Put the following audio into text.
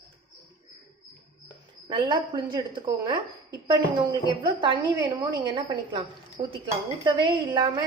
நல்லா புளிஞ்சு எடுத்துக்கோங்க. இப்போ நீங்கள் உங்களுக்கு எவ்வளோ தண்ணி வேணுமோ நீங்கள் என்ன பண்ணிக்கலாம், ஊற்றிக்கலாம். ஊற்றவே இல்லாமல்.